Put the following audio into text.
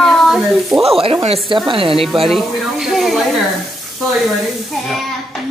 Whoa, I don't want to step on anybody. No, we don't get the lighter. So are you ready? Yeah.